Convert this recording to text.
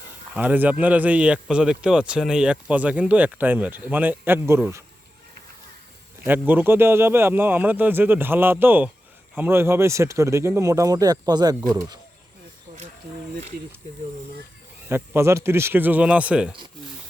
আর এই যে আপনারা যে এই এক পাজা দেখতে পাচ্ছেন, এই এক পাজা কিন্তু এক টাইমের, মানে এক গরুর, এক গরুকেও দেওয়া যাবে। আমরা তো যেহেতু ঢালা, তো আমরা ওইভাবেই সেট করে দিই, কিন্তু মোটামুটি এক পাজা এক গরুর। এক পাজার 30 কেজি ওজন আছে।